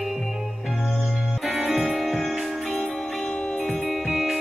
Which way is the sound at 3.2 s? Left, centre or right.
Left.